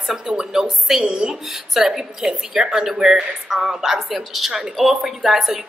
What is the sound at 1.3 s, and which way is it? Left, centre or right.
A woman's voice, centre.